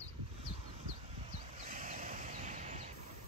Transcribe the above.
(no speech)